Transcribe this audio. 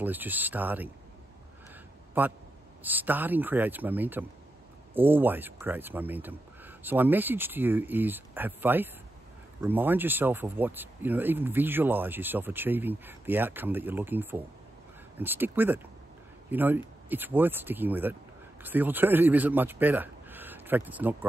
Is just starting. But starting creates momentum, always creates momentum. So my message to you is have faith, remind yourself of what's, even visualize yourself achieving the outcome that you're looking for and stick with it. It's worth sticking with it because the alternative isn't much better. In fact, it's not great.